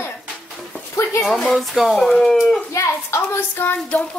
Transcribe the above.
Put his Almost gone. Yeah, it's almost gone. Don't put.